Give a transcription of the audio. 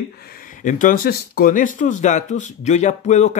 Entonces, con estos datos yo ya puedo